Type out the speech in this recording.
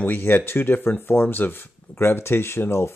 We had two different forms of gravitational